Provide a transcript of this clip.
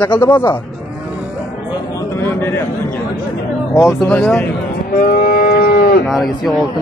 Qildi bozor? 6 million beryapti unga. 6 million. Narigisiga 6.